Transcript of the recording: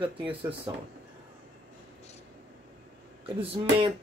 Tem exceção. Eles mentem.